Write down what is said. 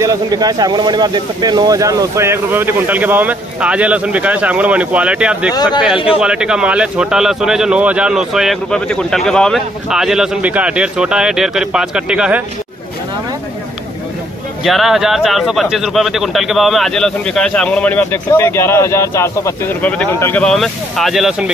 लहसुन बिका है श्यामगढ़ मंडी में, आप देख सकते हैं 9,901 रुपये प्रति क्विंटल के भाव में आज ये लहसुन बिका है श्यामगढ़ मंडी। क्वालिटी आप देख सकते हैं, हल्की क्वालिटी का माल है, छोटा लहसुन है जो 9,901 रुपये प्रति क्विंटल के भाव में आज ये लहसुन बिका है। ढेर छोटा है, ढेर करीब 5 कट्टी का है। 11,425 रुपये प्रति क्विंटल के भाव में आज ये लहसुन बिका है श्यामगढ़ मंडी में, आप देख सकते हैं 11,425 रुपये प्रति क्विंटल के भाव में आज ये लहसुन।